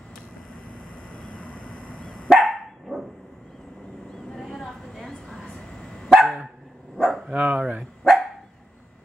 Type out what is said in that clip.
I'm gonna head off to dance class. Yeah. All right.